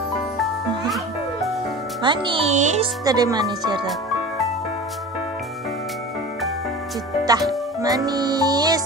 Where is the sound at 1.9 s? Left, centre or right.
Centre.